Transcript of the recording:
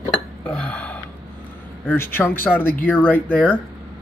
There's chunks out of the gear right there.